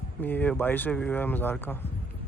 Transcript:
ये बाहर से व्यू है मज़ार का।